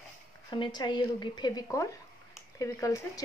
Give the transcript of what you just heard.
हमें चाहिए होगी फेविकॉल। फेविकॉल से।